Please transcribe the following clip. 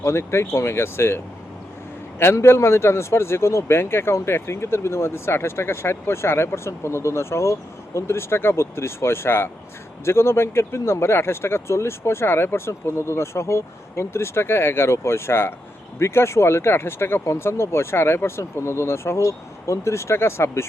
অনেকটাই কমে গেছে। NBL money transfer যে কোনো ব্যাংক অ্যাকাউন্টে এক রিঙ্গিতের বিনিময়ে দিচ্ছে 28 টাকা 60 পয়সা, 2.5% প্রণোদনা সহ 29 টাকা 32 পয়সা। যে কোনো ব্যাংকের পিন নাম্বারে 28 টাকা 40 পয়সা, 2.5% প্রণোদনা সহ 29 টাকা 11 পয়সা। বিকাশ ওয়ালেটে 28 টাকা 55 পয়সা, 2.5% প্রণোদনা সহ 29 টাকা 26।